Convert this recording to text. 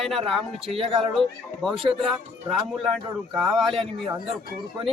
రాములు చేయగలడు, భవిష్యత్తులో రాములు లాంటి వాడు కావాలి అని మీరు అందరూ కోరుకొని.